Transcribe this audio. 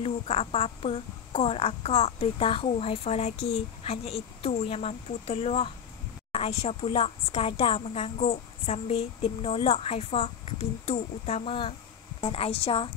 Perlu ke apa-apa, call akak, beritahu Haifa lagi. Hanya itu yang mampu terluah. Aisyah pula sekadar mengangguk sambil dia menolak Haifa ke pintu utama. Dan Aisyah.